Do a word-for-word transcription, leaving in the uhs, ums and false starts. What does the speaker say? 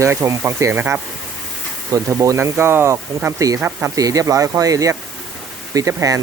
รื่องให้ชมฟังเสียงนะครับ ส่วนเทอร์โบนั้นก็คงทำสีครับทำสีเรียบร้อยค่อยเรียก ปีเตอร์แพน